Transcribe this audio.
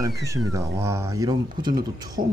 표시입니다. 와, 이런 포즈는 또 처음.